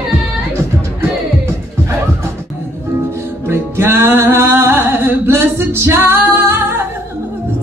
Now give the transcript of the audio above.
But God bless the child.